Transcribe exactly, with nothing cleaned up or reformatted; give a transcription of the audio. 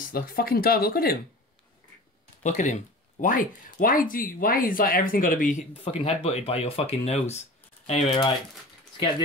Look, fucking dog, look at him. Look at him. Why? Why do you, why is like everything gotta be fucking headbutted by your fucking nose? Anyway, right. Let's get this.